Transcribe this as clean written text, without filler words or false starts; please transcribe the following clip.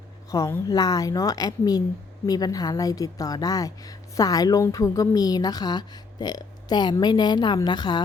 ของ LINE เนาะแอดมินมีปัญหาอะไรติดต่อได้ สายลงทุนก็มีนะคะ แต่ไม่แนะนำนะคะ